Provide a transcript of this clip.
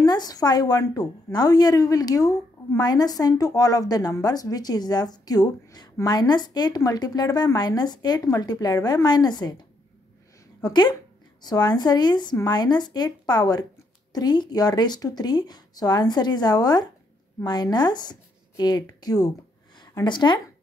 Minus 512. Now here we will give minus sign to all of the numbers, which is of cube, minus 8 multiplied by minus 8 multiplied by minus 8. Okay, so answer is minus 8 power 3, your raised to 3. So answer is our minus 8 cube. Understand?